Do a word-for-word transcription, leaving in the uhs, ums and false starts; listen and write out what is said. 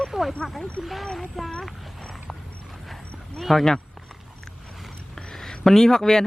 ต่วยผักอันนี้กินได้นะจ๊ะ ผักยัง มันมีผักเวียน.